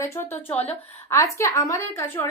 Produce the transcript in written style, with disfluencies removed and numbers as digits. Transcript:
তো চলো, আজকে আমাদের কাছে।